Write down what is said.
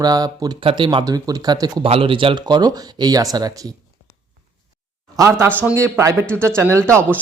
পরীক্ষাতে, মাধ্যমিক পরীক্ষাতে খুব ভালো রেজাল্ট করো, এই আশা রাখি। আর তার সঙ্গে প্রাইভেট টিউটার চ্যানেলটা অবশ্যই।